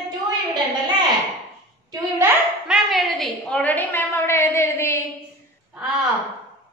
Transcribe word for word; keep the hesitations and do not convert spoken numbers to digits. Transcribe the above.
To ഇവിടെ ഉണ്ടല്ലേ? To ഇവിടെ മാം എഴുതി ഓൾറെഡി. മാം അവിടെ എഴുതി എഴുതി ആ.